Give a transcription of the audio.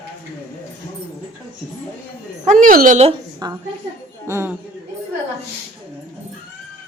ಅನ್ನಿ ಉಲ್ಲಲು. ಹಾಂ. ಹ್ಞೂ.